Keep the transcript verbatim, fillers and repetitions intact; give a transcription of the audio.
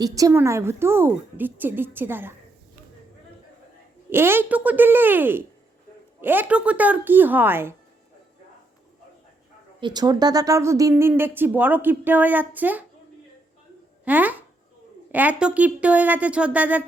দিচ্ছে মনে হয় ভুতু, দিচ্ছে দিচ্ছে, দাঁড়া। এইটুকু দিলে এটুকু তোর কি হয়? এই ছোট দাদাটাও তো দিন দিন দেখছি বড় কিপটে হয়ে যাচ্ছে। হ্যাঁ, এত কিপটে হয়ে গেছে ছোট দাদা।